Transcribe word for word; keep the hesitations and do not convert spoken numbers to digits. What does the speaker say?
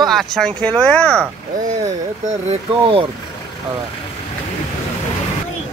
А чанд килоя? Э, это рекорд.